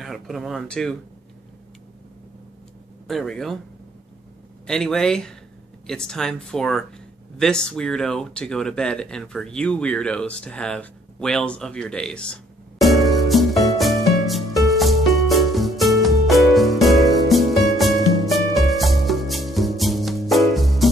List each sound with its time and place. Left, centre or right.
0.0 s speech: centre
3.1 s speech: centre
4.6 s speech: centre
12.8 s music: centre